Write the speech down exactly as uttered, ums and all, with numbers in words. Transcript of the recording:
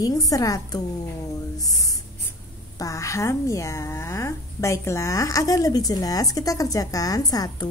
seratus. Paham ya? Baiklah, agar lebih jelas kita kerjakan satu.